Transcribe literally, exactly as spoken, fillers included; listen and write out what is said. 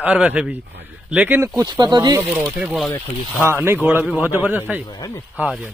और वैसे भी जी, लेकिन कुछ पता जी। बढ़ोतरी गोला देखो जी। हाँ नहीं, घोड़ा भी बहुत जबरदस्त है जी। हाँ जी।